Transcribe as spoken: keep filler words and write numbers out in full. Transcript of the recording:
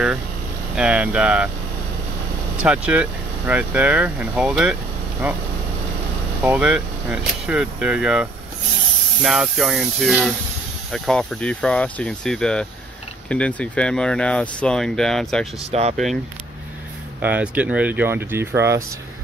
And uh, touch it right there and hold it. Oh, hold it, and it should, there you go. Now it's going into a call for defrost. You can see the condensing fan motor now is slowing down. It's actually stopping. Uh, it's getting ready to go into defrost.